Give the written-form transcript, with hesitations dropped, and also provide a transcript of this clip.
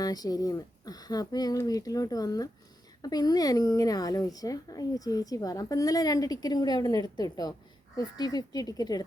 ശരിയെന്ന്. അപ്പോൾ ഞങ്ങൾ വീട്ടിലോട്ട് വന്ന്. അപ്പോൾ ഇന്ന് ഞാനിങ്ങനെ ആലോചിച്ചേ, അയ്യോ ചേച്ചി പറ. അപ്പോൾ ഇന്നലെ 2 ടിക്കറ്റും കൂടി അവിടെ നിന്ന് എടുത്തു കേട്ടോ. 50-50 ടിക്കറ്റ് എടുത്തു.